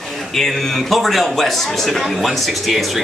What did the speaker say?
In Cloverdale West, specifically, 168th Street.